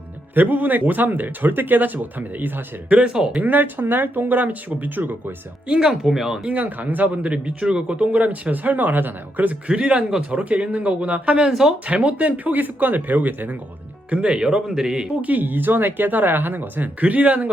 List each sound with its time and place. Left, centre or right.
0.3 s speech: right
3.0 s speech: right
3.4 s speech: right
5.6 s a man's voice: centre
6.1 s a man's voice: centre
6.5 s speech: right
11.3 s a man's voice: centre
11.9 s speech: right
14.1 s speech: right
14.4 s a man's voice: centre
15.2 s speech: right